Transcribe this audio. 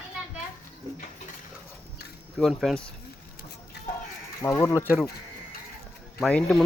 ఇదిగోండి ఫ్రెండ్స్, మా ఊర్లో చెరువు, మా ఇంటి ముందు.